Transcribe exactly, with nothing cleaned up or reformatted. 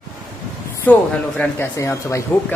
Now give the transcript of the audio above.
So hello friend, कैसे हैं आप सब? I hope.